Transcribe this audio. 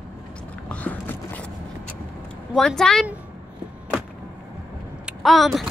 One time,